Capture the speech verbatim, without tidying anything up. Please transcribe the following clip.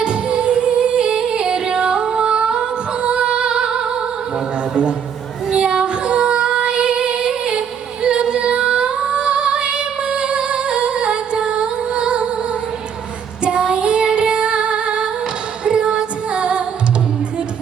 ที่รอคอย รอนานไหมล่ะ อย่าให้ หลุดลอยเมื่อจาง ใจ รักรอช่างคือ